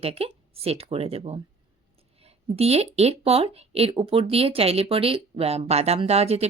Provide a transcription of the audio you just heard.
এটাকে সেট করে দেব। দিয়ে এরপর এর উপর দিয়ে চাইলে পরে বাদাম দেওয়া যেতে।